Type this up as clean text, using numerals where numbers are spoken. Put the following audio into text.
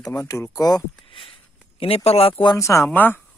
Teman Dulko. Ini perlakuan sama.